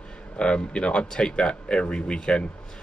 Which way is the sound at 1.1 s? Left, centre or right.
Left.